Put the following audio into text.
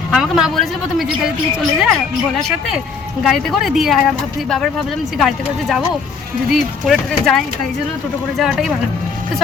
আমাকে মা বলেছিল প্রথমে যে তাহলে তুই চলে যা ভোলার সাথে গাড়িতে করে দিয়ে, আর বাবার ভাবলাম যে গাড়িতে করে যাবো, যদি পড়ে টরে যাই, তাই জন্য টোটো করে যাওয়াটাই ভালো। তো।